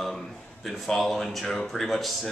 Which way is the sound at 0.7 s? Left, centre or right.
Centre.